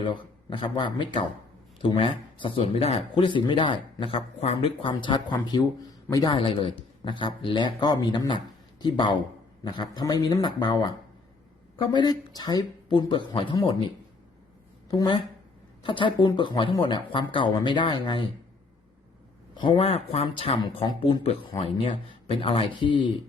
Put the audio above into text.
แล้วนะครับว่าไม่เก่าถูกไหมสัดส่วนไม่ได้คุณศิลป์ไม่ได้นะครับ ความลึกความชัดความผิวไม่ได้อะไรเลยนะครับ และก็มีน้ำหนักที่เบานะครับทำไมมีน้ำหนักเบาอ่ะ ก็ไม่ได้ใช้ปูนเปลือกหอยทั้งหมดนี่ ถูกไหม ถ้าใช้ปูนเปลือกหอยทั้งหมดเนี่ยความเก่ามันไม่ได้ไง เพราะว่าความฉ่ำของปูนเปลือกหอยเนี่ยเป็นอะไรที่